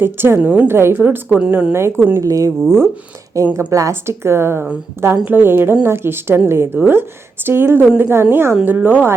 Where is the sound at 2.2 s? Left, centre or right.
Right.